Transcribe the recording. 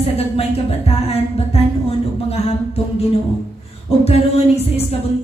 Sa gagmay kabataan, batanon ug mga hamtong, Ginoo. Ug karon ning sa.